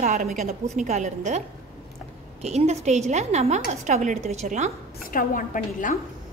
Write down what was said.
ஆரம்பிக்கும் அந்த பூசணிக்காயிலிருந்து. ஓகே, இந்த ஸ்டேஜில் நம்ம ஸ்டவ்வில் எடுத்து வச்சிடலாம். ஸ்டவ் ஆன் பண்ணிடலாம்.